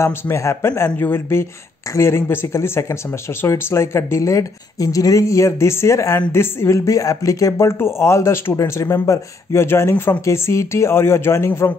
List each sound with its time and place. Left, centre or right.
0.0 s speech: left